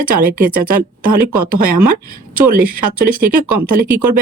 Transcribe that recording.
4 একে 4, তাহলে কত হয় আমার 40, 47 থেকে কম। তাহলে কি করবে?